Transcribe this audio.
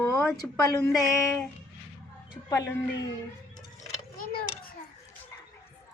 ఓ చుప్పలుందే, చుప్పలుంది.